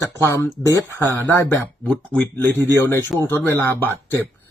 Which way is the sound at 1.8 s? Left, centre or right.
Centre.